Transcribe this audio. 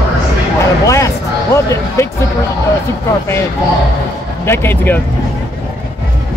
Had a blast. Loved it. Big supercar fan from decades ago.